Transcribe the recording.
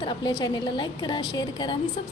तर आपल्या चॅनेलला लाईक करा, शेअर करा आणि सबस्क्राईब.